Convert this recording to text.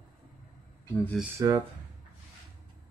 50.